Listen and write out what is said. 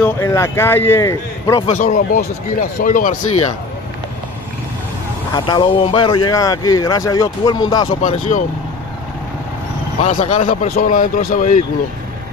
En la calle Profesor Juan Bosch, esquina Zoilo García. Hasta los bomberos llegan aquí. Gracias a Dios, todo el mundazo apareció para sacar a esa persona dentro de ese vehículo.